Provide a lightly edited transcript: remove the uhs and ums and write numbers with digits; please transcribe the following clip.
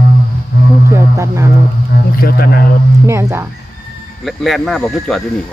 งูเขียวตัดหน้ารถ งูเขียวตัดหน้ารถ แม่นจ้ะ แล่นมาบ่ คือจอดอยู่นี่